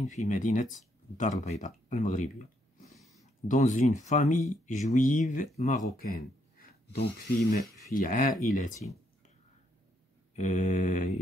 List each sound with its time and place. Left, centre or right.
0.0 s speech: left
3.4 s speech: left
6.9 s speech: left
10.3 s speech: left